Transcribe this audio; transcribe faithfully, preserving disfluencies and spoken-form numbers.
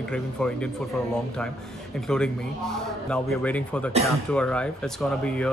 Craving for Indian food for a long time, including me. Now we are waiting for the cab to arrive. It's gonna be here.